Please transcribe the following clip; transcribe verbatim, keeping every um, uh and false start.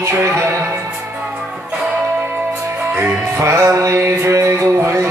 Trigger and finally drag away.